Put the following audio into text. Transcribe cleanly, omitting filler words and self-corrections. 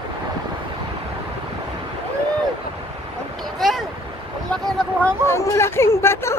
Ang laki! Ang laki nakuha mo! Ang laking bato!